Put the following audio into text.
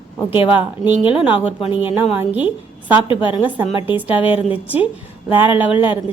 ஓகேவா? நீங்களும் நாகூர் போனீங்கன்னா வாங்கி சாப்பிட்டு பாருங்கள். செம்ம டேஸ்ட்டாகவே இருந்துச்சு, வேறு லெவலில் இருந்துச்சு.